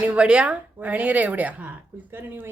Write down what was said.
आणि वड्या आणि रेवड्या. हा, कुलकर्णी.